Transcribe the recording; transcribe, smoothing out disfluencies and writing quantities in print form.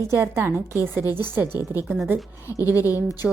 ചേർത്താണ് case register ചെയ്തിരിക്കുന്നത്. ഇരുവരെയും.